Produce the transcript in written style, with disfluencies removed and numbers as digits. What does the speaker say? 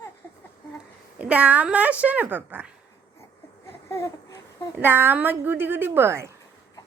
এটা আমার সোনা পাপা, এটা আমার গুডি গুডি বয়।